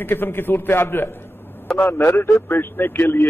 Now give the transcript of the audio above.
किस्म की सूरत जो है। नैरेटिव बेचने के लिए।